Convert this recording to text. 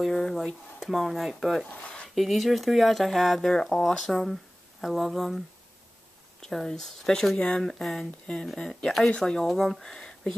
Like tomorrow night. But yeah, these are three guys I have. They're awesome. I love them. Because especially him and him, and yeah, I just like all of them. But